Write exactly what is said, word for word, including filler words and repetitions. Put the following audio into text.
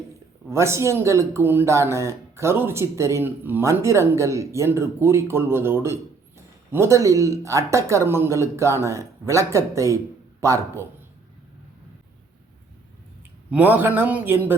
வசியங்களுக்கு உண்டான கரூர் சித்தரின் மந்திரங்கள் என்று கூறிக்கொள்வதோடு முதலில் அட்டகர்மங்களுக்கான விளக்கத்தை பார்ப்போம். மோகனம் என்பது.